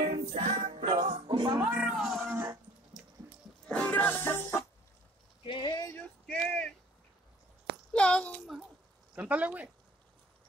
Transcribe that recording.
Que ellos que. Cántale, güey.